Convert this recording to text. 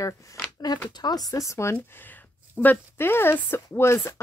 I'm gonna have to toss this one. But this was